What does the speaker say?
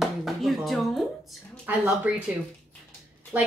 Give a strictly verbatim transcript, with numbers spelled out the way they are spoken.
You don't? I love brie too. Like.